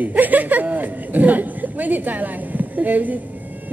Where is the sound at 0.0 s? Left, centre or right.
Right.